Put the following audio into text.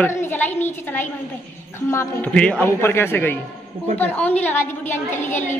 नहीं चलाई, नीचे चलाई वहीं पे खम्मा पे। तो फिर अब ऊपर कैसे गई? ऊपर औंधी लगा दी बुढ़िया ने जल्दी जल्दी।